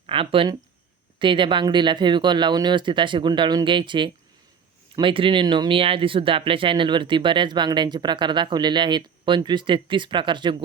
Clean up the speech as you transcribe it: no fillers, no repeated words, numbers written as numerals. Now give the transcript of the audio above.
आपण ते त्या बांगडीला फेविकॉल लावून व्यवस्थित असे गुंडाळून घ्यायचे. मैत्रिणींनो, मी आधीसुद्धा आपल्या चॅनलवरती बऱ्याच बांगड्यांचे प्रकार दाखवलेले आहेत. 25 ते 30 प्रकारचे.